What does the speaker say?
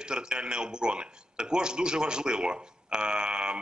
Територіальної оборони. Також дуже важливо.